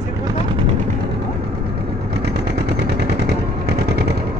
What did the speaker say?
C'est quoi?